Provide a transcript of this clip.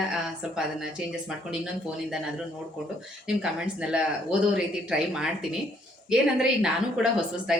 ಸ್ವಲ್ಪ ಅದನ್ನು ಚೇಂಜಸ್ ಮಾಡ್ಕೊಂಡು ಇನ್ನೊಂದು ಫೋನಿಂದನಾದರೂ ನೋಡಿಕೊಂಡು ನಿಮ್ಮ ಕಮೆಂಟ್ಸ್ನೆಲ್ಲ ಓದೋ ರೀತಿ ಟ್ರೈ ಮಾಡ್ತೀನಿ. ಏನಂದರೆ ಈಗ ನಾನು ಕೂಡ ಹೊಸ ಹೊಸದಾಗಿ.